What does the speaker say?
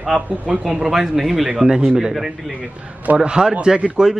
आपको कोई कॉम्प्रोमाइज नहीं मिलेगा, उसकी हम नहीं मिलेगा। गारंटी लेंगे। और हर और जैकेट, कोई भी।